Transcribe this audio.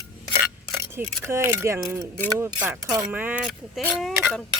ที่เคยเลี้ยงดูปากท้องมาตั้งแต่ตอน